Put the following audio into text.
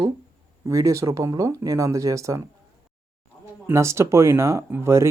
Videos రూపంలో నేను అందజేస్తాను. నష్టపోయిన వరి.